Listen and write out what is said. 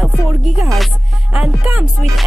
4 GHz and comes with